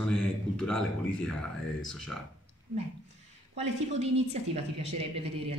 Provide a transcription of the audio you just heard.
Culturale, politica e sociale. Beh, quale tipo di iniziativa ti piacerebbe vedere?